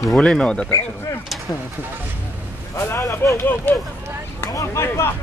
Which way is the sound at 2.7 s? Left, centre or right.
Left.